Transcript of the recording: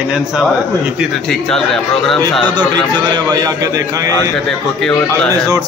नैन साहब, इतनी तो ठीक चल रहा है प्रोग्राम सारा। तो ठीक चल रहा है भाई, आगे देखांगे। आगे देखो क्या होता है। अगले शॉर्ट्स।